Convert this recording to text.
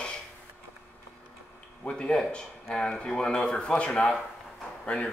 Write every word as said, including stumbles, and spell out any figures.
With the edge. And if you wanna know if you're flush or not, run your